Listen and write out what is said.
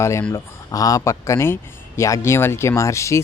ఆలయంలో. ఆ పక్కనే యాజ్ఞవల్క్య మహర్షి.